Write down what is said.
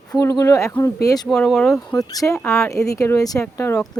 ফুলগুলো এখন বেশ বড় বড় হচ্ছে। আর এদিকে রয়েছে একটা রক্ত।